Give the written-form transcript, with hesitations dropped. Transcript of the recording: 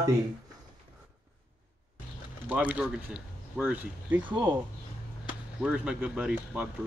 Nothing. Bobby Jorgensen, where is he? Be cool. Where's my good buddy Bob Jorgensen?